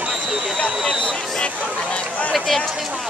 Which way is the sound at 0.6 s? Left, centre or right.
Left.